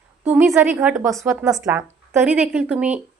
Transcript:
तुम्ही जरी घट बसवत नसला तरी देखील तुम्ही.